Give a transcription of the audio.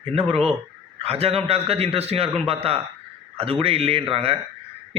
என்ன ப்ரோ, ராஜாங்கம் டாஸ்க்காச்சும் இன்ட்ரெஸ்டிங்காக இருக்குன்னு பார்த்தா அது கூட இல்லையேன்றாங்க.